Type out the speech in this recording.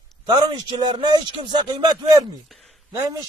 Tarım işçilerine hiç kimse kıymet vermiyor. Neymiş?